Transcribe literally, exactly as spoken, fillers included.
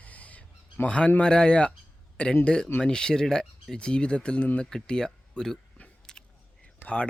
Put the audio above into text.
മഹാന്മാരായ രണ്ട് മനുഷ്യരുടെ ജീവിതത്തിൽ നിന്ന് കിട്ടിയ ഒരു പാഠം.